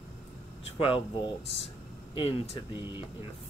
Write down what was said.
12 volts into the